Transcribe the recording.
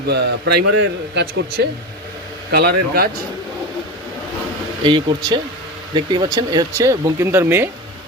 প্রাইমারের কাজ করছে, কালারের কাজ এই করছে, দেখতেই পাচ্ছেন। এ হচ্ছে বঙ্কিমদার মেয়ে।